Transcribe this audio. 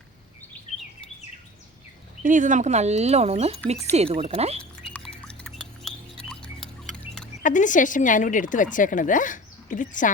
ഇനി ഇത് നമുക്ക് നല്ലോണം ഒന്ന് മിക്സ് ചെയ്ത് കൊടുക്കണേ. അതിനുശേഷം ഞാനിവിടെ എടുത്ത് വെച്ചേക്കണത് ഇത്.